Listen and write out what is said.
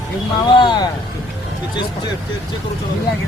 मावा.